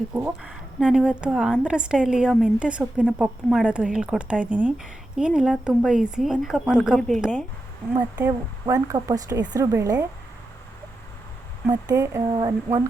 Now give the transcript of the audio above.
ನಾನಿವತ್ತು ಆಂಧ್ರ ಸ್ಟೈಲಿಯ ಮೆಂತ್ಯ ಸೊಪ್ಪಿನ ಪಪ್ಪು ಮಾಡೋದು ಹೇಳ್ಕೊಡ್ತಾ ಇದ್ದೀನಿ. ಏನಿಲ್ಲ, ತುಂಬ ಈಸಿ. 1 ಕಪ್ 1 ಕಪ್ ಬೇಳೆ ಮತ್ತು 1 ಕಪ್ಪಷ್ಟು ಹೆಸರು ಬೇಳೆ ಮತ್ತು 1.